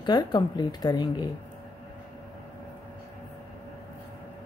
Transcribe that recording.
कर कंप्लीट करेंगे।